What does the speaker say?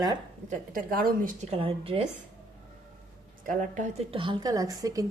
এটা গাঢ় মিষ্টি কালারের ড্রেস। কালারটা হয়তো একটু হালকা লাগছে, কিন্তু।